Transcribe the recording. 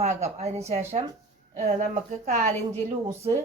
ഭാഗം. അതിനുശേഷം നമുക്ക് 1/4 ഇഞ്ച് ലൂസ്.